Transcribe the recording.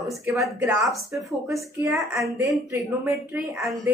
उसके बाद ग्राफ्स पे फोकस किया and then trigonometry and